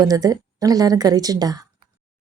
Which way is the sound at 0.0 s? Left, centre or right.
Centre.